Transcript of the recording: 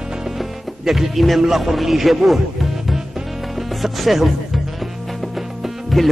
ذاك الإمام الآخر اللي جابوه سقساهم. قال.